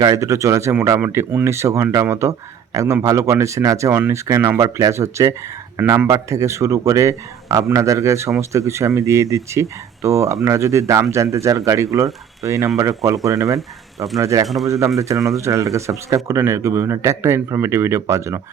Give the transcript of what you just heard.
গাড়ি দুটো চলেছে মোটামুটি 1900 ঘন্টার মতো, একদম ভালো কন্ডিশনে আছে। অন স্ক্রিনে নাম্বার ফ্ল্যাশ হচ্ছে, নাম্বার থেকে শুরু করে আপনাদেরকে সমস্ত কিছু আমি দিয়ে দিচ্ছি। তো আপনারা যদি দাম জানতে চান গাড়িগুলোর, তো এই নাম্বারে কল করে নেবেন। তো আপনারা যারা এখনও পর্যন্ত আমাদের চ্যানেল নতুন, চ্যানেলটাকে সাবস্ক্রাইব করে এরকম বিভিন্ন tractor informative video পাওয়ার জন্য।